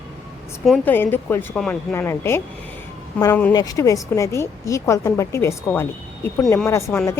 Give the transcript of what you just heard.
స్పూన్తో ఎందుకు కొలుచుకోమంటున్నానంటే మనం నెక్స్ట్ వేసుకునేది ఈ కొలతను బట్టి వేసుకోవాలి. ఇప్పుడు నిమ్మరసం అన్నది.